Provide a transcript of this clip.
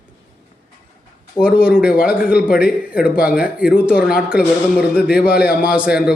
ஒருவருடைய வழக்குகள் படி எடுப்பாங்க. 21 நாட்கள் விரதம் இருந்து தீபாவளி அமாவாசை என்று.